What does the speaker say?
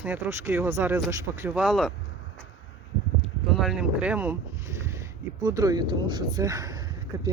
Я трошки його зараз зашпаклювала тональним кремом і пудрою, тому що це капець.